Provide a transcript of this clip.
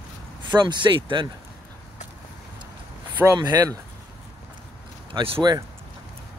From Satan. From hell. I swear.